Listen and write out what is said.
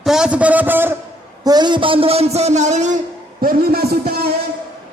त्याचबरोबर कोळी बांधवांचं नारळी पौर्णिमा सुद्धा आहे.